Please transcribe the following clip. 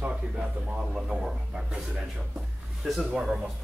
Talk to you about the model Lenora by Presidential. This is one of our most